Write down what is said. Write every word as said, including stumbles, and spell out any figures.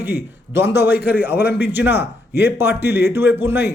ద్వంద్వ వైఖరి అవలంబించినా, ఏ పార్టీలు ఎటువైపు ఉన్నాయి?